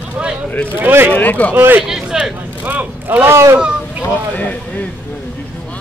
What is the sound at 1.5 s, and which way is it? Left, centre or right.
Speech, right.